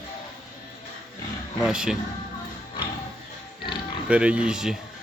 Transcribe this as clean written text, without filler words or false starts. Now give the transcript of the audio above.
Наші переїжджі.